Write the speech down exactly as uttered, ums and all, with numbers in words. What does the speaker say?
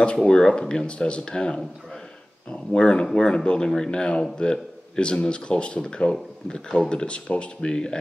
That's what we're up against as a town. Right. Um, we're in, a- we're in a building right now that isn't as close to the code, the code that it's supposed to be.